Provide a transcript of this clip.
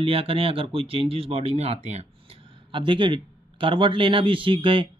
लिया करें अगर कोई चेंजेस बॉडी में आते हैं। अब देखिए करवट लेना भी सीख गए।